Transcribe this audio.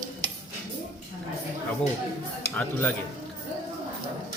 अबो, हा तुला घे.